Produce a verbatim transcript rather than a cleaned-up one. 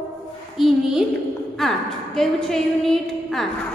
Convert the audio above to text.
Unit આઠ. કયું છે યુનિટ આઠ?